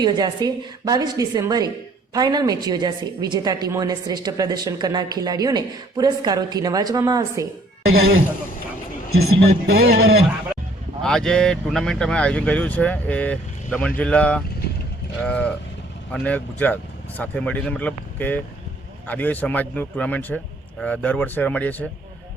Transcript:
યોજાશે. 22 ડિસેમ્બરે final match યોજાશે. વિજેતા ટીમો અને શ્રેષ્ઠ પ્રદર્શન કરનાર ખેલાડીઓને પુરસ્કારોથી નવાજવામાં આવશે. जिसमें दो ओवर આ જે ટુર્નામેન્ટ અમે આયોજન કર્યું છે એ દમણ જિલ્લા અને ગુજરાત સાથે મળીને, મતલબ કે આદિવાસી સમાજનું ટુર્નામેન્ટ છે. દર વર્ષે રમાડીએ છીએ.